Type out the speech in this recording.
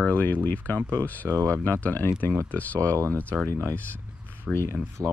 Leaf compost, so I've not done anything with this soil and it's already nice, free and flowing.